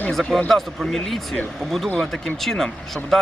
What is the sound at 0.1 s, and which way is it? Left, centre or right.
Speech, centre.